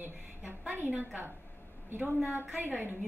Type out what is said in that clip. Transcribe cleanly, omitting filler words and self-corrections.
やっぱりなんかいろんな海外のミュ